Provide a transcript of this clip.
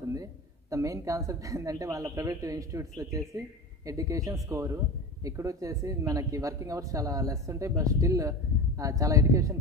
ఉంది. The main concept ఏంటంటే వాళ్ళ ప్రైవేట్ ఇన్స్టిట్యూట్స్ వచ్చేసి ఎడ్యుకేషన్ స్కోరు. ఇక్కడ వచ్చేసి మనకి వర్కింగ్ అవర్స్ చాలా లెస్ ఉంటాయి, బట్ స్టిల్ చాలా ఎడ్యుకేషన్.